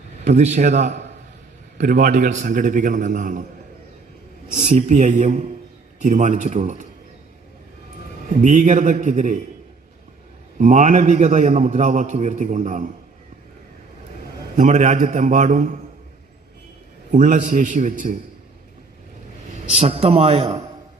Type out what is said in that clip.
പ്രതിഷേധ പരിപാടികൾ സംഘടിപ്പിക്കണമെന്നാണ് CPIM തീരുമാനിച്ചിട്ടുള്ളത്. ഭീകരതയ്ക്കെതിരെ മാനവികത എന്ന മുദ്രാവാക്യം ഉയർത്തിക്കൊണ്ടാണ് നമ്മുടെ രാജ്യത്തെമ്പാടും ഉള്ള ശേഷി വെച്ച് ശക്തമായ.